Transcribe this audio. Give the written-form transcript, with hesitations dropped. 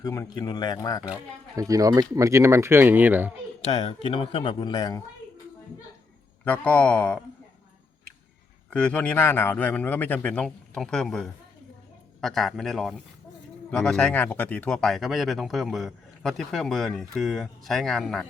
คือมันกินรุนแรงมากแล้ว มันกินอ๋อมันกินน้ำมันเครื่องอย่างนี้เหรอ ใช่กินน้ำมันเครื่องแบบรุนแรง แล้วก็ คือช่วงนี้หน้าหนาวด้วย มันก็ไม่จำเป็นต้องเพิ่มเบอร์ อากาศไม่ได้ร้อน แล้วก็ใช้งานปกติทั่วไปก็ไม่จำเป็นต้องเพิ่มเบอร์รถที่เพิ่มเบอร์นี่คือใช้งานหนัก